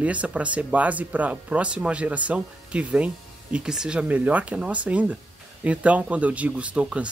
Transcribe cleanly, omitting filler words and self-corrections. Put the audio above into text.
Para ser base para a próxima geração que vem e que seja melhor que a nossa ainda. Então, quando eu digo estou cansado,